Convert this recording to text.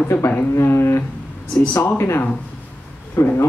Các bạn sẽ xóa cái nào? Các bạn ở.